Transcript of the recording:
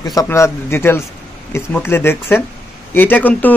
কিছু আপনারা details smoothly দেখছেন। এটা কিন্তু।